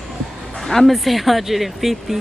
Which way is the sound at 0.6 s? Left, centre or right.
Centre.